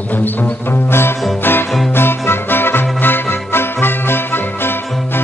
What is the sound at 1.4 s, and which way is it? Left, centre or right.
Music, left.